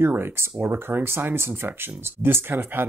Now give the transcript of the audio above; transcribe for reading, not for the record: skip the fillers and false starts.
Earaches or recurring sinus infections. This kind of pattern.